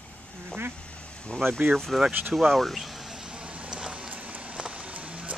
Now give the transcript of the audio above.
Mm-hmm. I might be here for the next 2 hours.